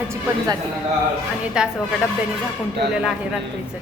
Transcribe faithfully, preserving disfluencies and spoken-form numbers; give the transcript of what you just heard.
भाजी पण जाते. आणि इथं असं बघा, डब्याने झाकून ठेवलेलं आहे रात्रीचं.